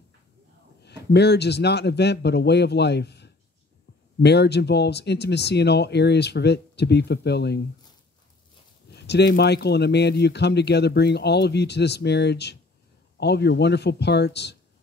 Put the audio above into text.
Marriage is not an event, but a way of life. Marriage involves intimacy in all areas for it to be fulfilling. Today, Michael and Amanda, you come together, bringing all of you to this marriage, all of your wonderful parts.